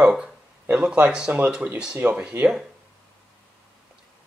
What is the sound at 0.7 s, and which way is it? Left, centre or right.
Speech, right.